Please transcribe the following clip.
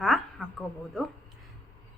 ಹಾಕ್ಕೋಬೋದು.